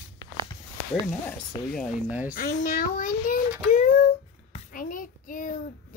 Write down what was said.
Very nice. So we got a nice. I now I'm gonna do.